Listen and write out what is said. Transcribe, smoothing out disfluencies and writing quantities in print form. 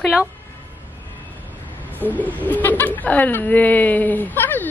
खिलाओ। अरे।